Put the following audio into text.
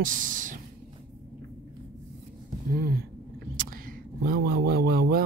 Well.